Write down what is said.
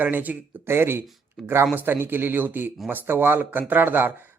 करण्याची तयारी ग्रामस्थांनी केलेली होती. मस्तवाल कंत्राटदार.